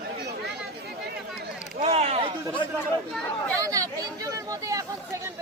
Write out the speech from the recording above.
না, তিনজনের মধ্যে এখন সেকেন্ড।